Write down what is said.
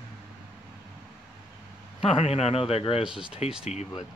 I mean, I know that grass is tasty, but